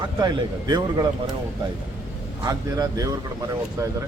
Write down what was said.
ಆಗ್ತಾ ಇಲ್ಲ. ಈಗ ದೇವರುಗಳ ಮೊರೆ ಹೋಗ್ತಾ ಇದ್ದಾರೆ. ಆಗದಿರ ದೇವರುಗಳ ಮೊರೆ ಹೋಗ್ತಾ ಇದ್ದಾರೆ.